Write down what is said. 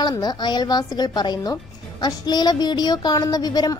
അയൽവാസികൾ പറയുന്നു. അശ്ലീല വീഡിയോ കാണുന്ന വിവരം